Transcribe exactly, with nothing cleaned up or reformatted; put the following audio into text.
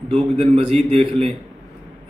दो दिन मज़ीद देख लें।